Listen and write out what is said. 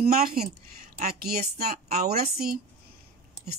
Imagen. Aquí está. Ahora sí.